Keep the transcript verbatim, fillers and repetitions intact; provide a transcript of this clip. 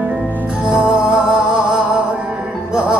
갈마.